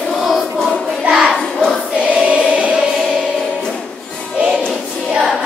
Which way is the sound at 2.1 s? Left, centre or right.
Right.